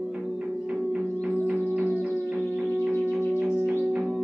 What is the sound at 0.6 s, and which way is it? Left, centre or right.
Music, right.